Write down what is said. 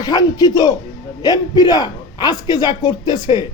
আকাঙ্ক্ষিত এমপিরা আজকে যা করতেছে।